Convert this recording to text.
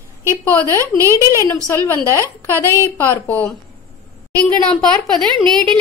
இப்போது நீடில் என்னும் சொல் வந்த கதையை பார்ப்போம். இங்கு நாம் பார்ப்பது நீடில்.